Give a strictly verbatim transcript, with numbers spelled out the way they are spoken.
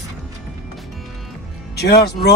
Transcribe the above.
Cheers, bro.